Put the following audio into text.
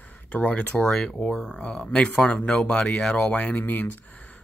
Derogatory or make fun of nobody at all by any means.